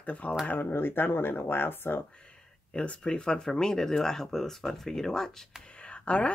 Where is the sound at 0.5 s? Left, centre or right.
Left.